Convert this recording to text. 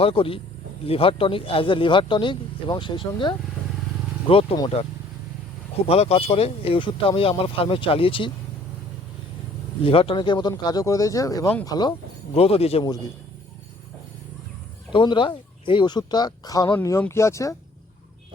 করি liver tonic, as a liver tonic এবং সেই সঙ্গে গ্রোথ প্রমোটার, খুব ভালো কাজ করে। এই ওষুধটা আমি আমার ফার্মে চালিয়েছি, লিভার টনিকের মতন কাজও করে দিয়েছে এবং ভালো গ্রোথও দিয়েছে মুরগি। তো বন্ধুরা, এই ওষুধটা খাওয়ানোর নিয়ম কী আছে?